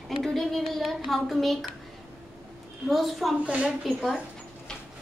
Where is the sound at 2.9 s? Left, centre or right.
Centre.